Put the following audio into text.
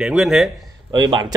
Để nguyên thế. Bởi vì bản chất.